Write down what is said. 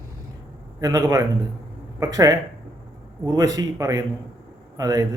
എന്നൊക്കെ പറയുന്നുണ്ട്. പക്ഷേ ഉർവശി പറയുന്നു, അതായത്